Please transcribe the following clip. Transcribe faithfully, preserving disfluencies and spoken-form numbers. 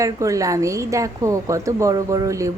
করলাম। এই দেখো কত বড় বড় লেবু।